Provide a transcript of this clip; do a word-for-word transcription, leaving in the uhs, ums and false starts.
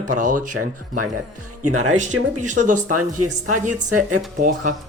Parallel Chain Mainnet. І нарешті ми підійшли до останньої стадії, це епоха.